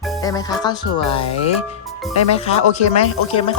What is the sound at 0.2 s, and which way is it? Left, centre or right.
Speech, centre.